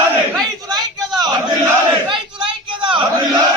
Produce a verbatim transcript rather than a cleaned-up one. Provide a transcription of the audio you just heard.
రైతుల ఐక్యత, రైతుల ఐక్యత.